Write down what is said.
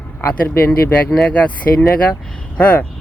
হাতের ভেন্ডি bag নেগা, chain নেগা, হ্যাঁ।